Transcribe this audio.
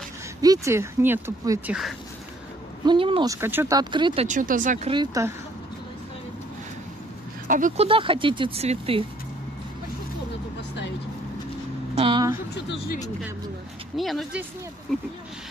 Видите, нету этих. Ну, немножко. Что-то открыто, что-то закрыто. А вы куда хотите цветы? Хочу комнату поставить. А. Чтобы что-то живенькое было. Не, ну здесь нет.